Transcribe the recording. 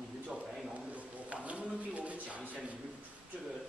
你们叫白描这个国画，能不能给我们讲一下你们这个？